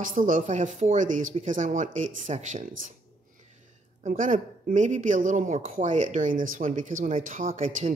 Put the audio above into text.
The loaf, I have 4 of these because I want 8 sections. I'm gonna maybe be a little more quiet during this one because when I talk, I tend